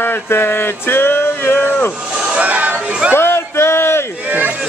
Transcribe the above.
Birthday to you. Happy birthday.